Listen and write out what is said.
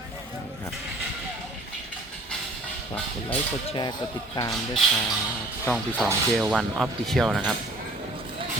ครับ ฝากกดไลค์กดแชร์กดติดตามด้วยครับช่องพี่2 JO1 Official นะครับ